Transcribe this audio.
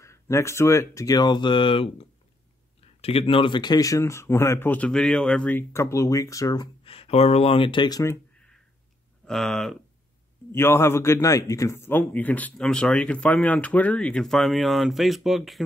next to it to get notifications when I post a video every couple of weeks or however long it takes me. Y'all have a good night. You can find me on Twitter. You can find me on Facebook. You can